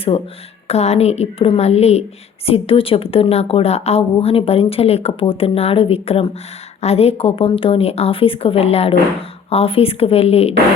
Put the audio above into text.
కానీ ఇప్పుడు మళ్ళీ సిద్ధు చెబుతున్నా కూడా ఆ ఊహని భరించలేకపోతున్నాడు విక్రమ్. అదే కోపంతోనే ఆఫీస్కు వెళ్ళాడు. ఆఫీస్కు వెళ్ళి.